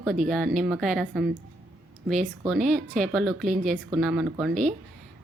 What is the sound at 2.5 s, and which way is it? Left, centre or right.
A woman's voice, centre.